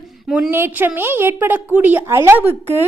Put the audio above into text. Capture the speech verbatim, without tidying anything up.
முன்னேற்றமே ஏற்படக்கூடிய அளவுக்கு.